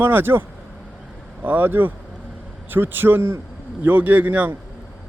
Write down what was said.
하죠. 아주 조치원 역에 그냥.